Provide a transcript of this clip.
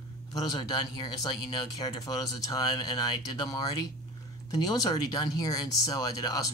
The photos are done here. It's like, you know, character photos of the time, and I did them already. The new ones are already done here, and so I did an awesome